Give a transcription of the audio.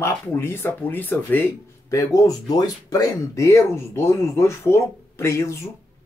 A polícia veio, pegou os dois, prenderam os dois, os dois foram presos.